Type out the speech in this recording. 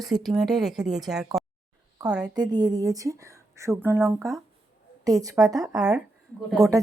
City মেরে রেখে দিয়েছি। আর কড়াইতে দিয়ে দিয়েছি শুকনো লঙ্কা, তেজপাতা আর গোটা।